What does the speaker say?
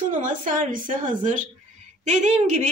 Sunuma servise hazır. Dediğim gibi.